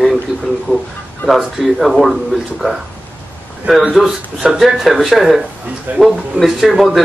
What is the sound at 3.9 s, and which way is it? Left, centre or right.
A man's voice, centre.